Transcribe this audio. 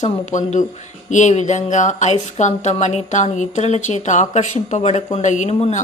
పొందు. ఏ విధంగా అయస్కాంతమణి తాను ఇతరుల చేత ఆకర్షింపబడకుండా ఇనుమును